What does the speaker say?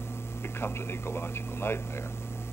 Becomes an ecological nightmare.